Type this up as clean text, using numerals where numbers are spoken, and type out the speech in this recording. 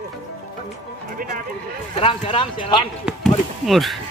आराम से, आराम से, आराम से। और।